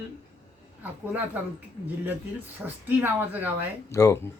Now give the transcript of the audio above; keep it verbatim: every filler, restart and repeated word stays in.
अकोला तालुक जिल्ह्यातील सस्ती नावाचं गाव आहे. हो.